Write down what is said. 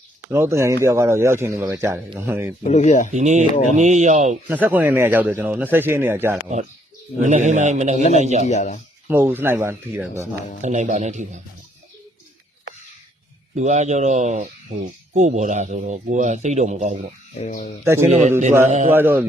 ကျွန်တော်သူငယ်ချင်းတယောက်ကတော့ရောက်ချင်းနေမှာပဲကြားတယ်ကျွန်တော် ဘယ်လိုဖြစ် ဒီနေ့ရောက် 29ရက်နေ့ကရောက်တယ်ကျွန်တော်28ရက်နေ့ကကြားတာပေါ့။ မနက်ခင်းပိုင်း မနက်ခင်းပိုင်း လက်နက်ကြီးရလား။ မဟုတ်ဘူးစနိုက်ပါထိတယ်ဆိုတော့ စနိုက်ပါနဲ့ထိတာ။သူကကျတော့ဟိုကို့ဘော်ဒါဆိုတော့ကိုကစိတ်တော့မကောင်းဘူးပေါ့။ တက်ချင်းတော့မသူကတော့။